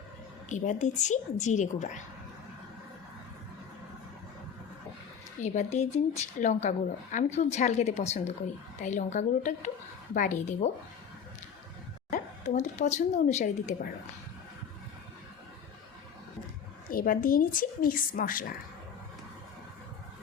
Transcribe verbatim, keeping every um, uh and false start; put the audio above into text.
এবার দিচ্ছি জিরে গুঁড়া। এবার দিয়ে দিচ্ছি লঙ্কা গুঁড়ো। আমি খুব ঝাল খেতে পছন্দ করি, তাই লঙ্কা গুঁড়োটা একটু বাড়িয়ে দেব। তোমাদের পছন্দ অনুসারে দিতে পারো। এবার দিয়ে নিচ্ছি মিক্স মশলা।